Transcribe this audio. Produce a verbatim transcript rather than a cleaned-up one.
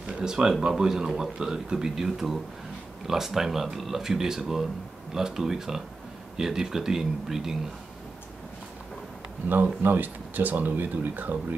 As far as bubble is in the water, it could be due to last time, uh, a few days ago, last two weeks, uh, he had difficulty in breathing. Now, now he's just on the way to recovery.